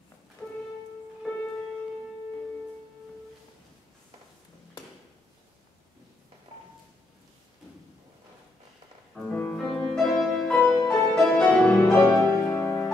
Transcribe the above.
(no speech)